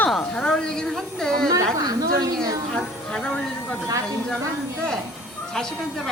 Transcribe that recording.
잘 어울리긴 한데 나도 인정해. 잘 어울리는 것도 다 인정하는데 자식한테.